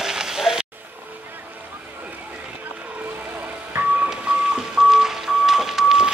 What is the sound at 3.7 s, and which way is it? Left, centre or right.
Music, right.